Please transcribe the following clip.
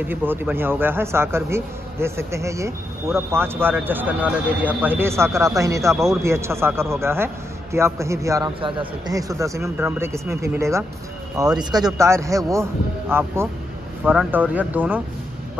भी बहुत ही बढ़िया हो गया है। साकर भी देख सकते हैं, ये पूरा 5 बार एडजस्ट करने वाला दे दिया। पहले साकर आता ही नहीं था, अब और भी अच्छा साकर हो गया है कि आप कहीं भी आराम से आ जा सकते हैं। 110 mm ड्रम ब्रेक इसमें भी मिलेगा। और इसका जो टायर है वो आपको फ्रंट और रियर दोनों।